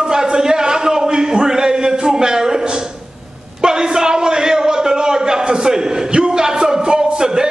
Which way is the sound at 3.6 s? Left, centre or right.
Centre.